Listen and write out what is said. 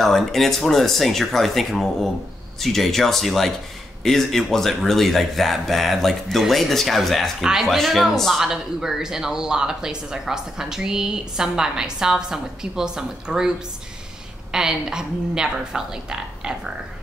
And it's one of those things you're probably thinking, well, CJ, Chelsie, like, was it really like that bad? Like the way this guy was asking questions. I've been in a lot of Ubers in a lot of places across the country, some by myself, some with people, some with groups, and I've never felt like that ever.